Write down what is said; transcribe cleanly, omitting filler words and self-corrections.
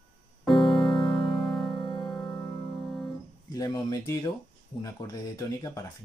Le hemos metido un acorde de tónica para